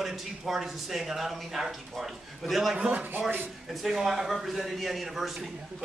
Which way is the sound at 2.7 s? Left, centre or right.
Right.